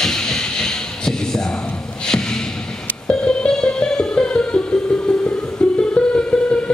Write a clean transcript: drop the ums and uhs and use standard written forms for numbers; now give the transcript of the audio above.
Check this out.